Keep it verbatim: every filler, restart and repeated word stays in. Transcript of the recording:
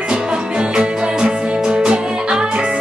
About me when I sleep. Yeah, I.